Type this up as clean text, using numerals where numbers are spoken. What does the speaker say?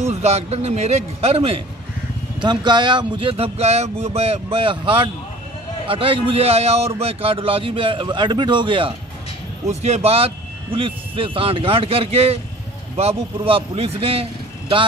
उस डॉक्टर ने मेरे घर में धमकाया, मुझे धमकाया, मैं हार्ट अटैक मुझे आया और मैं कार्डियोलॉजी में एडमिट हो गया। उसके बाद पुलिस से सांठगांठ करके बाबूपुरवा पुलिस ने।